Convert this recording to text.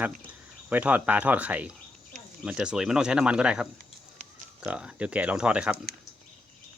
ครับ ไว้ทอดปลาทอดไข่ มันจะสวยไม่ต้องใช้น้ำมันก็ได้ครับ ก็เดี๋ยวแกะลองทอดเลยครับ